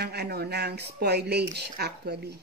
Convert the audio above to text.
Ng spoilage actually.